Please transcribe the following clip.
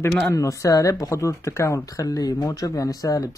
بما انه سالب وحدود التكامل بتخليه موجب، يعني سالب.